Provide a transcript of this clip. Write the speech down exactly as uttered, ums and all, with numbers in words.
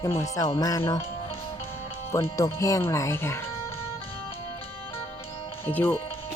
ยามมื้อเช้ามาเนาะ ฝนตกแห้งหลายค่ะ อายุ